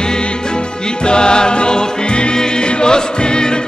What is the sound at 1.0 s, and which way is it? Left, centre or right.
Music, left.